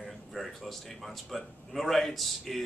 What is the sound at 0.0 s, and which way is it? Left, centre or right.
Speech, centre.